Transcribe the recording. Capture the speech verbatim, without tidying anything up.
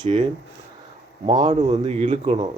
மாடு வந்து இழுக்கணும்.